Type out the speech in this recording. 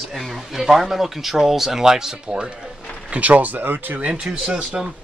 Environmental controls and life support. Controls the O2 N2 system.